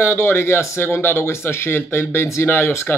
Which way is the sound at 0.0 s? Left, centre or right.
Left.